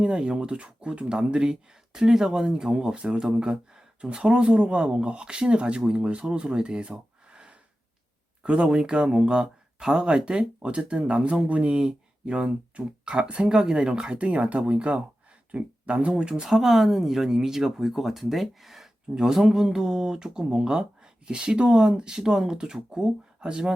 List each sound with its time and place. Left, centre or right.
0.0 s speech: right
11.7 s speech: centre
13.5 s speech: centre
16.3 s speech: centre